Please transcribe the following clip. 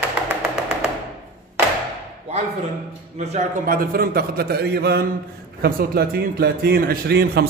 وعلى الفرن نرجع لكم بعد الفرن، تاخذ لها تقريبا 35 30 20.